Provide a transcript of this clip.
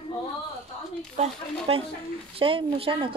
Pais, saib mus saib no.